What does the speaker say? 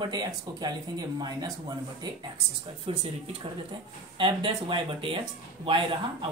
बटे एक्स को क्या लिखेंगे, -1 बटे एक्स स्क्वायर। फिर से रिपीट कर देते हैं, F dash Y बटे एक्स, वाई रहा।